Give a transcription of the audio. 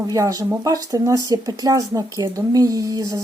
В'яжемо. Бачите, в нас є петля з накидом. Ми її